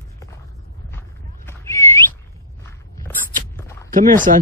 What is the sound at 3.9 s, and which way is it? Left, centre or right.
Speech, right.